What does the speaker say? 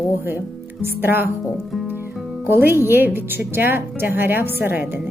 Страху, коли є відчуття тягаря всередині.